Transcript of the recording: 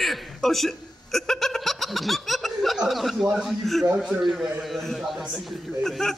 Oh shit. I was just watching you crouch everywhere and I shot next to your face.